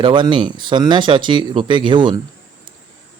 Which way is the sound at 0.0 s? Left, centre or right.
Centre.